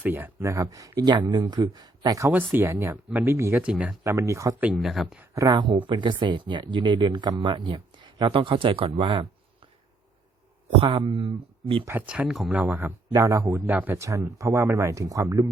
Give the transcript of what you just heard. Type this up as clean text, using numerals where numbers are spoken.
เสียนะครับ อีกอย่างหนึ่งคือ แต่เขาว่าเสียเนี่ยมันไม่มีก็จริงนะ แต่มันมีข้อติงนะครับ ราหูเป็นเกษตรเนี่ยอยู่ในเรือนกัมมะเนี่ย เราต้องเข้าใจก่อนว่า ความ มี passion ของเราอะครับ ดาวราหูดาว passion เพราะว่ามันหมายถึงความลุ่ม